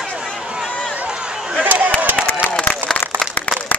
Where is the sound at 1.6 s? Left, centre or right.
Right.